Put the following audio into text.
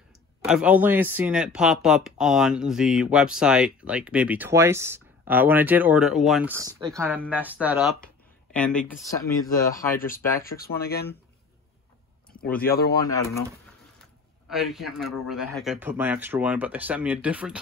I've only seen it pop up on the website like maybe twice. When I did order it once, they kind of messed that up, and they sent me the Hydrus Batrix one again. Or the other one, I don't know. I can't remember where the heck I put my extra one, but they sent me a different